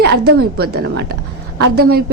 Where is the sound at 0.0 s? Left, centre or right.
Right.